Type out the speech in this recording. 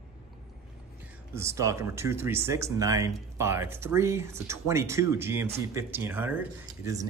This is stock number 236953. It's a 22 GMC 1500. It is an